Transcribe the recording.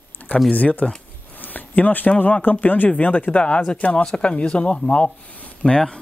Camiseta. E nós temos uma campeã de venda aqui da Ásia, que é a nossa camisa normal, né?